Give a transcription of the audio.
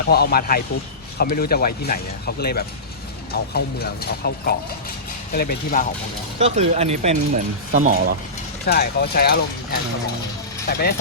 พอเอามาไทยปุ๊บเขาไม่รู้จะไว้ที่ไหนเนี่ยเขาก็เลยแบบ เอาเข้าเมืองเอาเข้าเกาะ ก็เลยเป็นที่มาของพวกนี้ ก็คืออันนี้เป็นเหมือนสมอเหรอ ใช่เขาใช้อารมณ์แทนสมองแต่ไม่ได้